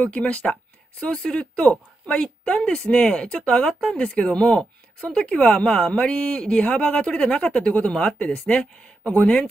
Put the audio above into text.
おきました。そうすると、一旦ですね、ちょっと上がったんですけども、その時は、あまり利幅が取れてなかったということもあってですね、5年。